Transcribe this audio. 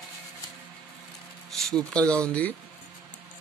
సూపర్గా ఉంది.